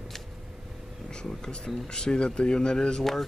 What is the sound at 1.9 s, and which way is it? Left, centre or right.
Speech, left.